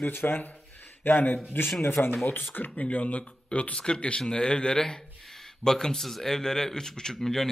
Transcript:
Lütfen. Yani düşünün efendim, 30-40 milyonluk, 30-40 yaşında evlere, bakımsız evlere 3,5 milyon.